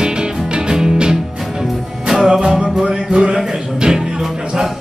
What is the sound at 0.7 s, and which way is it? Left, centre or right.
Music, right.